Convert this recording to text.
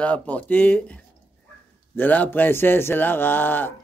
La portée de la princesse Lara.